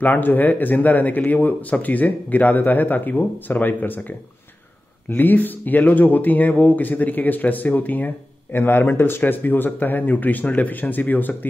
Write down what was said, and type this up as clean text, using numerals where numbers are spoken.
Plant जो है जिंदा रहने के लिए वो सब चीज़ें गिरा देता है ताकि वो सर्वाइव कर सके। लीव्स येलो जो होती हैं वो किसी तरीके के स्ट्रेस से होती हैं, एनवायरमेंटल स्ट्रेस भी हो सकता है, न्यूट्रिशनल डेफिशिएंसी भी हो सकती।